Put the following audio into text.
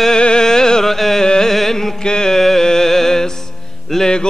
אין קץ.